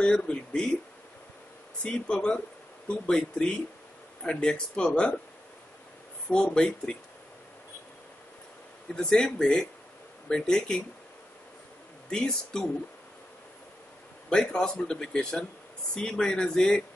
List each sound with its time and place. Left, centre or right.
0.0 s speech: centre
1.8 s speech: centre
6.3 s speech: centre
8.9 s speech: centre
12.1 s speech: centre
14.3 s speech: centre